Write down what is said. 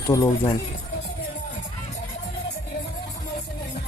লোকজন।